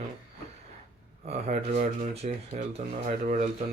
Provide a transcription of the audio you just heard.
హైదరాబాద్ నుంచి వెళ్తున్నా, హైదరాబాద్ వెళ్తున్నా.